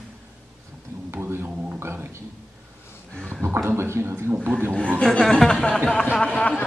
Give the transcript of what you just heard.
Tem um Buda em algum lugar aqui? Eu estou procurando aqui, né? Tem um Buda em algum lugar aqui.